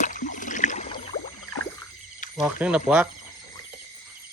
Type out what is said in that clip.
Puak ning na puak.